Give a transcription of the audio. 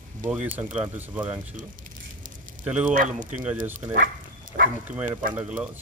భోగి సంక్రాంతి శుభాకాంక్షలు. తెలుగు వాళ్ళు ముఖ్యంగా చేసుకునే అతి ముఖ్యమైన పండుగలో.